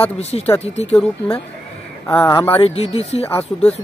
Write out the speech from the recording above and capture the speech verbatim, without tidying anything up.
विशिष्ट अतिथि के रूप में आ, हमारे D D C Ashutosh.